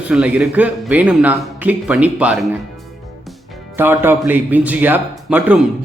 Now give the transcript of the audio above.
இருக்கு, வேணும்னா கிளிக் பண்ணி பாருங்க. டாடா பிளே பிஞ்சி ஆப் மற்றும்.